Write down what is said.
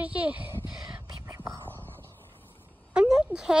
I'm not.